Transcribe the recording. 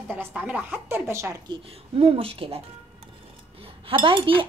أقدر استعملها حتى لبشرتي، مو مشكلة حبايبي.